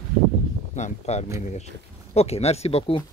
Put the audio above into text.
Nem, pár milliesek. Oké, merci beaucoup.